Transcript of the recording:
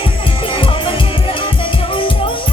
ที่ขอมันให้พระแต่นอนร้อง